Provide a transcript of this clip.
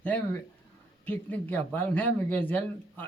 Hem piknik yapalım hem gezelim.